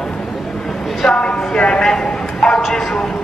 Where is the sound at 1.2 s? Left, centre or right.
Left.